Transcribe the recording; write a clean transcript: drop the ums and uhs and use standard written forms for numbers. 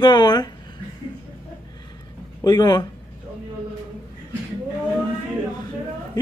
Going? Where you going?